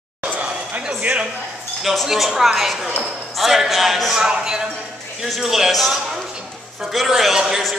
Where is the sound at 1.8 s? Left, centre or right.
Centre.